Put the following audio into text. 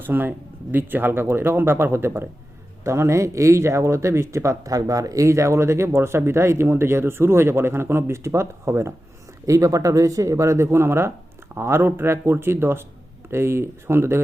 সময় দিচ্ছে হালকা করে, এরকম ব্যাপার হতে পারে। তার মানে এই জায়গাগুলোতে বৃষ্টিপাত থাকবে। আর এই জায়গাগুলো থেকে বর্ষা বিদায় ইতিমধ্যে যেহেতু শুরু হয়েছে, ফলে এখানে কোনো বৃষ্টিপাত হবে না, এই ব্যাপারটা রয়েছে। এবারে দেখুন আমরা আরও ট্র্যাক করছি 10 এই সন্ধ্যে দেখে।